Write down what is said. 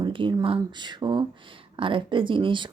মুরগির মাংস। আর একটা জিনিস।